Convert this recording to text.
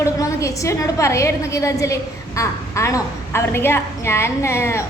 കൊടുക്കണമെന്ന് കിച്ചു എന്നോട് പറയായിരുന്നു ഗീതാഞ്ജലി. ആ ആണോ? അവർണിക, ഞാൻ.